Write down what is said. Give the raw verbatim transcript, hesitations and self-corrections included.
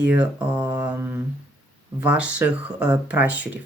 Ваших пращурів.